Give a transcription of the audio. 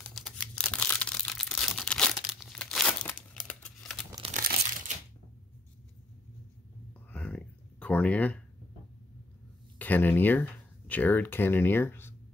All right, Cornier, Cannonier, Jared Cannonier.